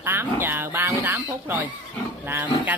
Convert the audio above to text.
8 giờ 38 phút rồi, là mình canh.